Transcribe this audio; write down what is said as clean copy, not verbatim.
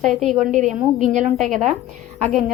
అయితే ఇగోండి, ఇదేమో గింజలు ఉంటాయి కదా, ఆ గింజలు.